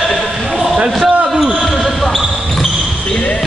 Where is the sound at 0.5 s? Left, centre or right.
Centre.